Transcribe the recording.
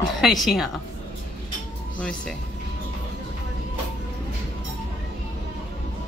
Yeah. Let me see.